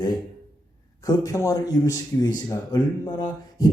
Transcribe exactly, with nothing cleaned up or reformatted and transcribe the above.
그 평화를 이루시기 위해서가 얼마나.